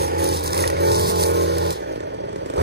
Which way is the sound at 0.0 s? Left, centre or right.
Right.